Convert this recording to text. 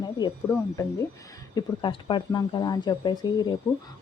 అనేది ఎప్పుడూ ఉంటుంది. ఇప్పుడు కష్టపడుతున్నాం కదా అని చెప్పేసి రేపు.